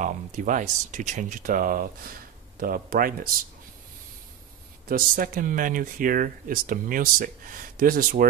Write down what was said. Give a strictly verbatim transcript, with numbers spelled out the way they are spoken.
um, device to change the, the brightness. The second menu here is the music. This is where